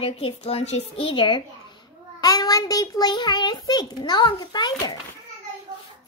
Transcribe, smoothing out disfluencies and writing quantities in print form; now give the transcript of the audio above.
Kids' lunches either. And when they play hide and seek, no one can find her.